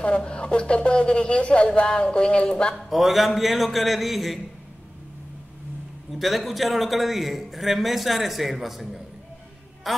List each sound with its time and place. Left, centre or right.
0.0 s a man's voice: left
2.7 s a man's voice: centre
6.1 s a man's voice: centre